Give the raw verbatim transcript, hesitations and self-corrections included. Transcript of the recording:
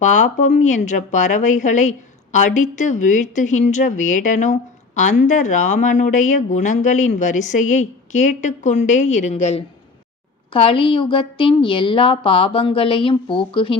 பாபம் என்ற பறவைகளை அடித்து வீழ்த்துகின்ற வேடனோ அந்த ராமனுடைய குணங்களின் வரிசையை கேட்டுக் கொண்டே இருங்கள். கலியுகத்தின் எல்லா பாபங்களையும் போக்குகின்ற.